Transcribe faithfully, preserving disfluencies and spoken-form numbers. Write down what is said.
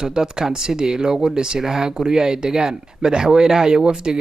Dadkan sidii loogu dhisi lahaa guryo ay degaan. Madaxweynaha iyo wafdiga.